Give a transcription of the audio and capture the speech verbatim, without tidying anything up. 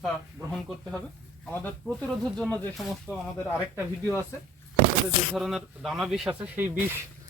গ্রহণ করতে হবে। আমাদের প্রতিরোধের জন্য যে সমস্ত আমাদের আরেকটা ভিডিও আছে, তাতে যে ধরনের দানা বিষ আছে সেই বিষ।